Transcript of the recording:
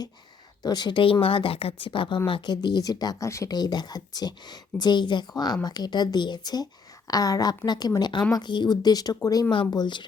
তো সেটাই মা দেখাচ্ছে, পাপা মাকে দিয়েছে টাকা, সেটাই দেখাচ্ছে যেই দেখো আমাকে এটা দিয়েছে। আর আপনাকে মানে আমাকে উদ্দেশ্য করেই মা বলছিল।